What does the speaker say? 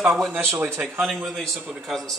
I wouldn't necessarily take hunting with me simply because it's